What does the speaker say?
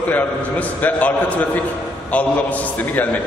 Yardımcımız ve arka trafik algılama sistemi gelmektedir.